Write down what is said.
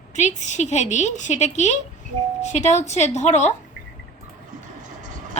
Tricks শিখাই দিই। সেটা কি? সেটা হচ্ছে ধরো